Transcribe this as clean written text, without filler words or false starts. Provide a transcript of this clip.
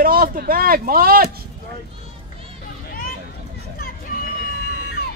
Get off the bag, March!